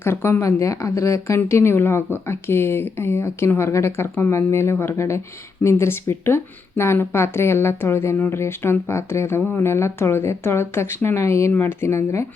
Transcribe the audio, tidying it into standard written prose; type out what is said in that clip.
ಕರ್ಕೊಂಬಂದೆ. ಅದ್ರ continue vlog. ಆಕಿನ ಹೊರಗಡೆ ಕರ್ಕೊಂಬಂದ್ಮೇಲೆ ಹೊರಗಡೆ ನಿಂದ್ರಿಸ್ಬಿಟ್ಟು ನಾನು ಪಾತ್ರೆ ಎಲ್ಲ ತೊಳೆದೆ ನೋಡಿರಿ. ಎಷ್ಟೊಂದು ಪಾತ್ರೆ ಅದಾವು, ಅವನ್ನೆಲ್ಲ ತೊಳೆದೆ. ತೊಳೆದ ತಕ್ಷಣ ನಾನು ಏನು ಮಾಡ್ತೀನಂದರೆ.